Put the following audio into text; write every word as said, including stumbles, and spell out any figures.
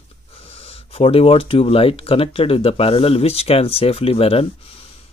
forty watt tube light connected with the parallel, which can safely be run.